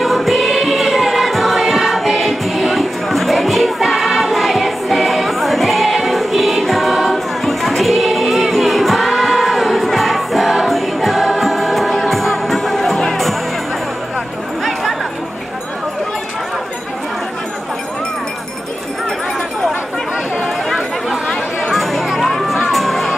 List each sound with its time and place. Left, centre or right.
0.0 s music: centre
14.6 s chatter: centre
20.4 s a sound: centre
22.7 s crowd: centre